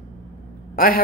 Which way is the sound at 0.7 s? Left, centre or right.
Left.